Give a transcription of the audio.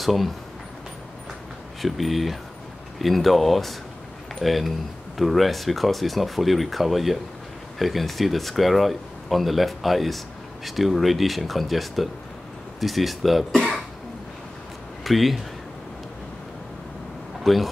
Home should be indoors and to rest because it's not fully recovered yet. You can see the sclera on the left eye is still reddish and congested. This is the pre going.